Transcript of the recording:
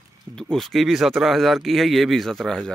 उसकी भी 17,000 की है, ये भी 17,000।